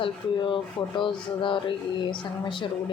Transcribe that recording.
ಸ್ವಲ್ಪ ಫೋಟೋಸ್ ಅದಾವ್ರಿ ಸಂಗಮೇಶ್ವರ ಗುಡಿ.